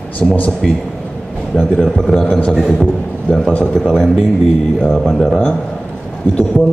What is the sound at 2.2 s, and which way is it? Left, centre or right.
A man's voice, left.